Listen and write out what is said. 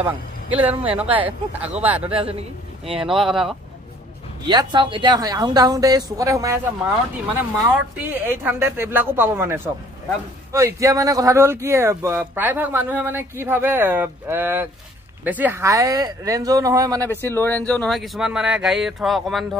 বাং কেলে জানো, মোৰ এনেকুৱাই আগৰ পৰা আদতে আছে নেকি, এনেকুৱা কথা। আকৌ ইয়াত চাওক, এতিয়া আহোঁতে আহোঁতে এই চুকতে সোমাই আছে মাৰুতি, মানে মাৰুতি 800 এইবিলাকো পাব মানে চব। এতিয়া মানে কথাটো হ'ল কি, প্ৰায়ভাগ মানুহে মানে কি ভাবে, বেছি হাই ৰেঞ্জো নহয়, মানে বেছি ল' ৰেঞ্জো নহয়, কিছুমান মানে গাড়ী ধৰক অকণমান।